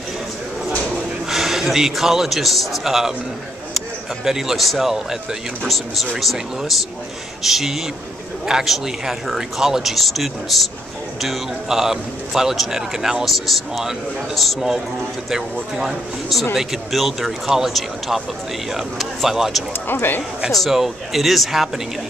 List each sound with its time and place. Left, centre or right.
0.9 s a man's voice: centre
4.2 s speech: centre
15.7 s speech: centre
19.9 s speech: left
20.7 s speech: centre